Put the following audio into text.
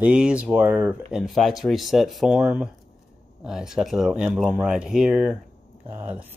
These were in factory set form. It's got the little emblem right here. The